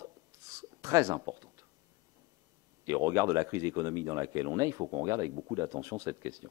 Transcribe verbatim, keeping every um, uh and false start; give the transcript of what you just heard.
très importante. Et au regard de la crise économique dans laquelle on est, il faut qu'on regarde avec beaucoup d'attention cette question.